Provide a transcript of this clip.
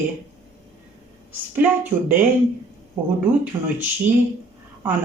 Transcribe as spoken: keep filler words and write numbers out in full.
Сплять удень, гудуть вночі.